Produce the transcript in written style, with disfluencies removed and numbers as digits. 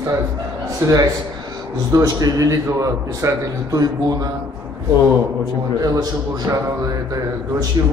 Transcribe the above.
Связь с дочкой великого писателя Туйгуна. О, очень вот, Элла Шагуржанова, это дочь его.